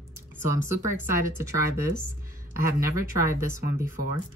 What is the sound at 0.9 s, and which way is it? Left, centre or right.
Speech, centre.